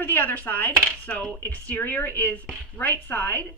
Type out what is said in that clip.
For the other side, so exterior is right side.